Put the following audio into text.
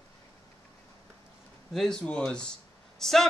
This was some.